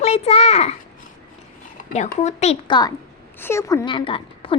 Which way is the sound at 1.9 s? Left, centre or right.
Left.